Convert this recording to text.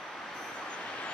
(no speech)